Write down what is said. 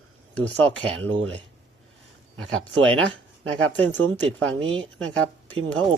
ดูซอกแขนรู้เลย นะครับ สวยนะนะครับ เส้นซุ้มติดฝั่งนี้นะครับ พิมพ์เขาโอ